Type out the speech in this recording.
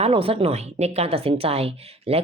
าลงสักหน่อยในการตัดสินใจและ